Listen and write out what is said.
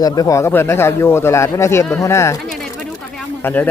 ดินไปพอกับเพิ่นนะครับอยู่ตลาดวันอาทิตย์บนหัวหน้า อันอยากได้ปลาดุกกับไปเอามือ คันอยาก